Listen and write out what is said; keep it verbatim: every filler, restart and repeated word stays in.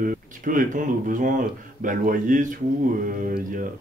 Qui peut répondre aux besoins, euh, bah, loyer, tout. Euh, il y a...